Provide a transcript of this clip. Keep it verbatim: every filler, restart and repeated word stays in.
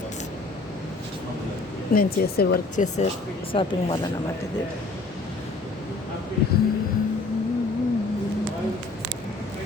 నేను చేసే వర్క్ చేసే షాపింగ్ మాల్ అన్నమాట ఇది.